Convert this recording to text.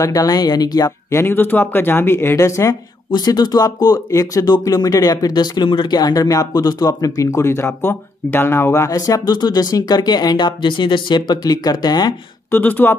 डालना है, यानी कि दोस्तों आपका जहाँ भी एड्रेस है उससे दोस्तों आपको 1 से 2 किलोमीटर या फिर 10 किलोमीटर के अंडर में आपको दोस्तों अपने पिन कोड इधर आपको डालना होगा। ऐसे आप दोस्तों जैसे ही करके एंड आप जैसे इधर सेव पर क्लिक करते हैं तो दोस्तों।